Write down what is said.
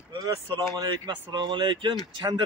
Assalomu alaykum, assalomu alaykum. Chandir.